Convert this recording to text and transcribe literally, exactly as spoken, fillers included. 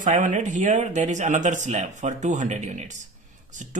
five hundred, here there is another slab for two hundred units. So